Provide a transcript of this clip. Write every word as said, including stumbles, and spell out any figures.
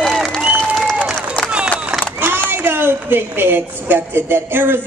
I don't think they expected that Arizona.